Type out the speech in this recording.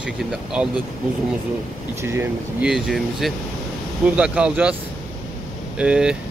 Şekilde aldık buzumuzu, içeceğimizi, yiyeceğimizi. Burada kalacağız.